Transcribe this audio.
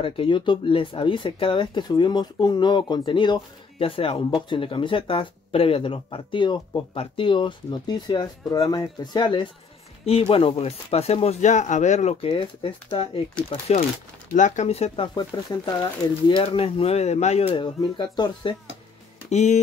Para que YouTube les avise cada vez que subimos un nuevo contenido, ya sea unboxing de camisetas, previas de los partidos, postpartidos, noticias, programas especiales. Y bueno, pues pasemos ya a ver lo que es esta equipación. La camiseta fue presentada el viernes 9 de mayo de 2014 y